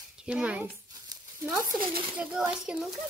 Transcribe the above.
Que mais? Nossa, mas esse jogo eu acho que eu nunca